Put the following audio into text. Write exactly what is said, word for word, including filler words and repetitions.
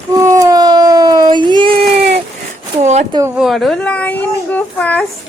ও ইয়ে, কত বড় লাইন গো। পাঁচ।